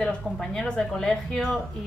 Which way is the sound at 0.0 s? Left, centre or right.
Centre.